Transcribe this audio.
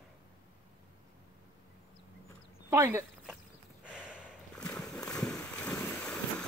Find it.